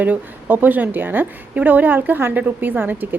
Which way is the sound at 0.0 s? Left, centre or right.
Right.